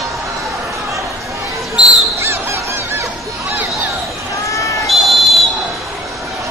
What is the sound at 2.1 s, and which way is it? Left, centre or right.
Honk, right.